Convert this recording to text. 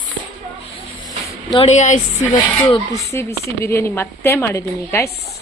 ನೋಡಿ ಗಾಯ್ಸ್, ಇವತ್ತು ಬಿಸಿ ಬಿಸಿ ಬಿರಿಯಾನಿ ಮತ್ತೆ ಮಾಡಿದ್ದೀನಿ ಗಾಯ್ಸ್.